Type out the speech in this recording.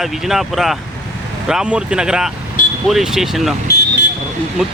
Vijayanapura Ramamurthy Nagar police station.